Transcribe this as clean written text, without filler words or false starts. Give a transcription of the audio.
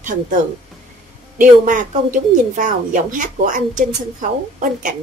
Thần tượng. Điều mà công chúng nhìn vào giọng hát của anh trên sân khấu, bên cạnh.